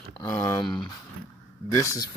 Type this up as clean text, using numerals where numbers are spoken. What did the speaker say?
This is